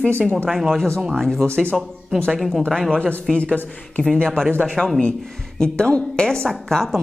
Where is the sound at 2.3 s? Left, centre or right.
Centre.